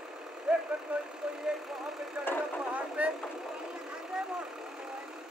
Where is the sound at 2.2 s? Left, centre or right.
Centre.